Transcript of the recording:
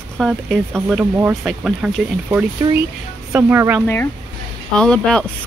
Club is a little more, it's like 143, somewhere around there. All About.